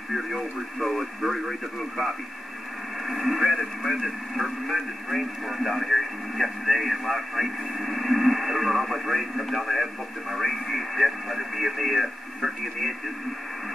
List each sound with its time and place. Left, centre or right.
0.1 s speech: centre